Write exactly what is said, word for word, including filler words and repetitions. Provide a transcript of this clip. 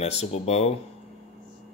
That Super Bowl.